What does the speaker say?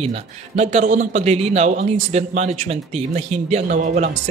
Nagkaroon ng paglilinaw ang Incident Management Team na hindi ang nawawalang